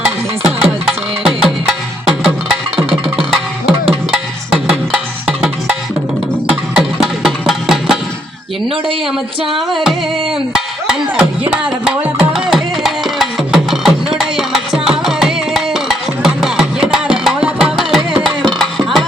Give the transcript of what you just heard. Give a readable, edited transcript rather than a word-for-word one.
நேசம் வச்சேனே. என்னுடைய மச்சாவரே அந்த ஐயனார போல பவரே. என்னுடைய மச்சாவரே அந்த ஐயனார போல பவரே.